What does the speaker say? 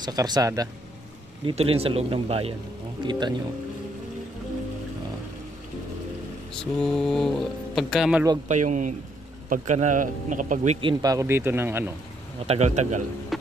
Sa karsada. Dito rin sa loob ng bayan. Oh, kita nyo. So, pagka maluwag pa yung pagka nakapag-weekend pa ako dito ng ano, matagal-tagal.